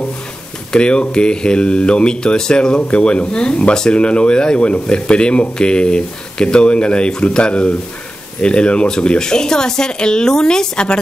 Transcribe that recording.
Creo que es el lomito de cerdo, que bueno, va a ser una novedad y bueno, esperemos que todos vengan a disfrutar el almuerzo criollo. Esto va a ser el lunes a partir